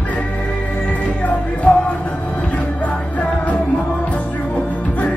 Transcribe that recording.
The only one you right now wants you.